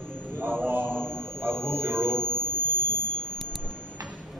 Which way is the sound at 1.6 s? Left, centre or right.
Right.